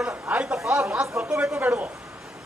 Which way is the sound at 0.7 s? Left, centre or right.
Centre.